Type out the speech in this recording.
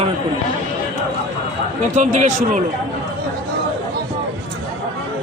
করি। প্রথম থেকে শুরু হলো।